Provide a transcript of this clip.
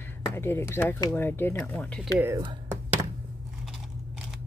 I did exactly what I did not want to do.